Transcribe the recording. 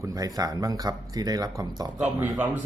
คุณไพศาลบ้างครับ ที่ได้รับคำตอบ ก็มีความรู้